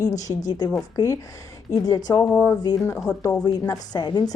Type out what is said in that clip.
Інші діти-вовки, і для цього він готовий на все. Він це